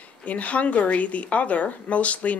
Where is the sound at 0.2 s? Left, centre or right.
Left.